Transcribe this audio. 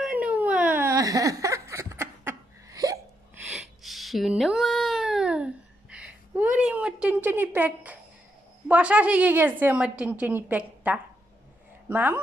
সোনুমা, শুনোমা, ওরে আমার টুনটুনি প্যাক বসা শিখে গেছে আমার টুনটুনি প্যাকটা। মাম।